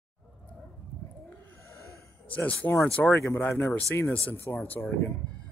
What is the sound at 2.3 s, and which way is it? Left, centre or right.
Speech, centre.